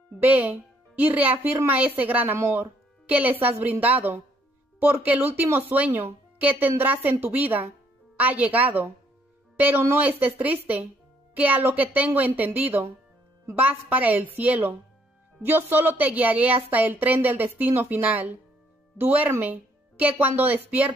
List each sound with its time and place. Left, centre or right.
0.2 s a woman's voice: right
2.3 s a woman's voice: right
3.1 s a woman's voice: right
4.7 s a woman's voice: right